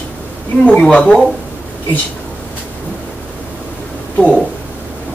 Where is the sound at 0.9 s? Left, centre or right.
Centre.